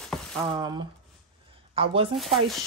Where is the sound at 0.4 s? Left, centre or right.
Centre.